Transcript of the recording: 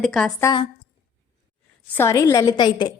కాస్త సారీ లలిత అయితే.